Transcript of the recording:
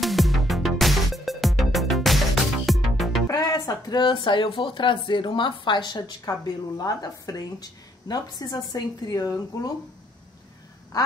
Para essa trança, eu vou trazer uma faixa de cabelo lá da frente, não precisa ser em triângulo.